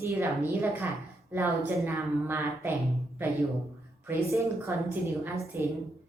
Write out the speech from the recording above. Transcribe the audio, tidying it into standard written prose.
เหล่านี้แหละค่ะ เราจะนำมาแต่งประโยค present continuous tense.